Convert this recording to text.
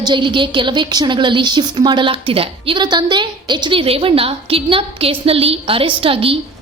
ಜೈಲಿಗೆ ಕೆಲವೇ ಕ್ಷಣಗಳಲ್ಲಿ ಶಿಫ್ಟ್ ಮಾಡಲಾಗ್ತಿದೆ. ಇವರ ತಂದೆ HD Revanna kidnap ಕೇಸ್ನಲ್ಲಿ ಅರೆಸ್ಟ್ ಆಗಿ.